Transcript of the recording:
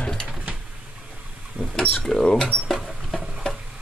Let this go.